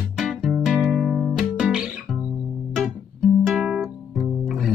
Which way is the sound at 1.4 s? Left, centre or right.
Centre.